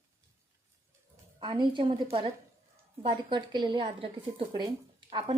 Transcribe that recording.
आणि याच्यामध्ये परत बारीक कट केलेले अद्रकीचे तुकडे. आपण.